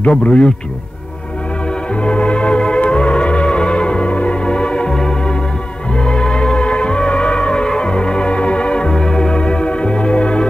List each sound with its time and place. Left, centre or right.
0.1 s speech: left
2.0 s organ: left
5.9 s music: left